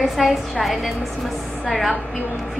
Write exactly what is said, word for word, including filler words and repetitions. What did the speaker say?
Size siya and then mas masarap yung